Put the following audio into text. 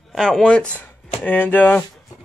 at once. And